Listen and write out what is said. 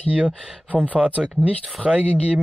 Hier vom Fahrzeug nicht freigegeben.